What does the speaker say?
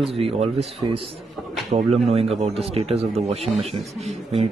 We always face the problem knowing about the status of the washing machines. We need